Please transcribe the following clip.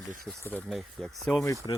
Серед них як сьомий.